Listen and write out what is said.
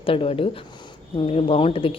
వాడు. బాగుంటుంది.